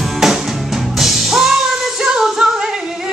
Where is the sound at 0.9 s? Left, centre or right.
Centre.